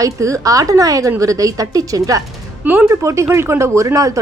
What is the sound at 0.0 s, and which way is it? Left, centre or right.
A woman's voice, right.